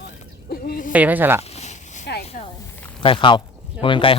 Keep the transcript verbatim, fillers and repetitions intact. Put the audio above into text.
ไปไผสละ ไก่เขา ไก่เขาบ่เป็นไก่